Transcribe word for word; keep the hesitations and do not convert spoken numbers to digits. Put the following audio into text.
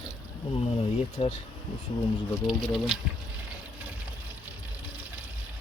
Bunlara yeter. Musluğumuzu da dolduralım.